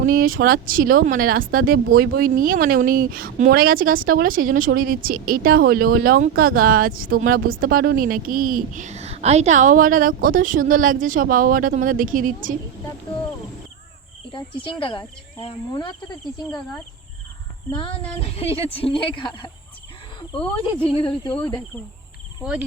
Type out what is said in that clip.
উনি সরাচ্ছিল, মানে রাস্তা দিয়ে বই বই নিয়ে, মানে উনি মরে গেছে গাছটা বলে সেই জন্য সরিয়ে দিচ্ছি। এটা হলো লঙ্কা গাছ, তোমরা বুঝতে পারোনি নাকি? আর এটা আবহাওয়াটা দেখো কত সুন্দর লাগছে, সব আবহাওয়াটা তোমাদের দেখিয়ে দিচ্ছি। এটা চিচিঙ্গা গাছ, হ্যাঁ মনে হচ্ছে তো চিচিঙ্গা গাছ। না না না, এটা ঝিঙে গাছ। ও যে ঝিঙে ধরেছে, ওই দেখো, ও।